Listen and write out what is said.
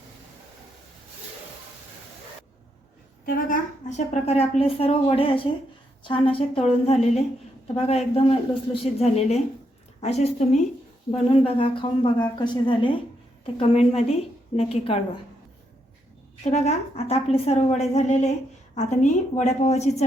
ते बघा, अशा प्रकारे आपले सर्व वडे असे छान असे तळून झालेले. तर बघा, एकदम लुसलुशीत झालेले. असेच तुम्ही बनवून बघा, खाऊन बघा कसे झाले ते कमेंटमध्ये नक्की कळवा. ते बघा, आता आपले सर्व वडे झालेले. आता मी वड्यापावाची.